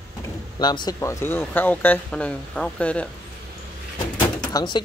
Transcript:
Làm xích mọi thứ khá ok, con này khá ok đấy ạ. Thắng xích.